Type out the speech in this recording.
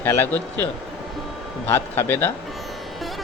খেলা করছো? ভাত খাবে না?